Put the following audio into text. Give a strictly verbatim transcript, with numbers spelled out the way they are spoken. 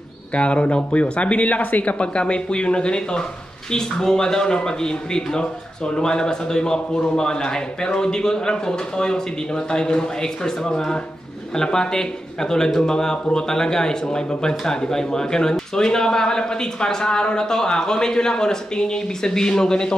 Kakaroon ng puyo. Sabi nila kasi kapag ka may puyo na ganito, is bunga daw ng pag-i-inbreed, no? So lumalabas na daw yung mga purong mga lahi. Pero hindi ko alam kung totoo yun kasi di naman tayo ganun ka-expert sa mga kalapate, katulad ng mga puro talaga eh, sa mga ibang bansa, di ba? Yung mga ganon. So yun na nga mga kalapatids, para sa araw na to, ah, comment nyo lang kung ano sa tingin nyo ibig sabihin ng ganitong